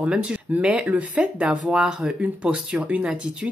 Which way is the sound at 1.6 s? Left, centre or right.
Centre.